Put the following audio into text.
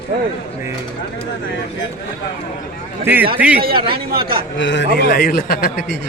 తీ తీ. నీ లైవ్లో.